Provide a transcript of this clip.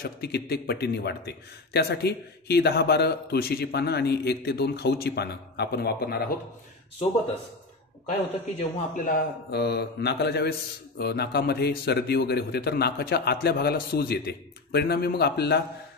शक्ती कित्येक पटींनी वाढते. त्यासाठी ही 10-12 तुळशीची पानं आणि 1 ते 2 खाऊची पानं आपण वापरणार आहोत. सोबतच काय होतं की जेव्हा आपल्याला नाकाला ज्यावेळेस नाकामध्ये सर्दी वगैरे होते तर नाकाच्या आतल्या भागाला सूज येते, परिणामी मग आपल्याला